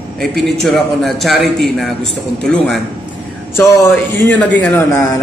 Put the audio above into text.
May pinicture ako na charity na gusto kong tulungan. So, yun yung naging ano na.